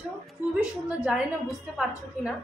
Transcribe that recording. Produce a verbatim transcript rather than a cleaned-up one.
খুবই সুন্দর, জানি না বুঝতে পারছো কিনা।